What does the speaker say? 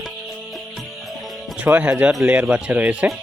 6000 layer বাচ্চা রয়েছে।